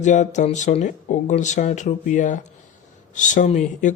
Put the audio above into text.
1359 રૂપિયા. સમી.